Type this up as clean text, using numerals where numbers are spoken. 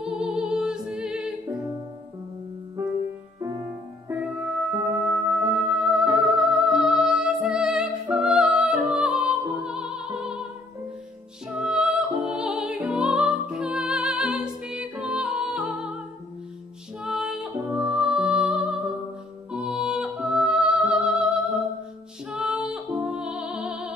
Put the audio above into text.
Music. Music for a while, shall all your cares be gone? Shall all, all, all, shall all.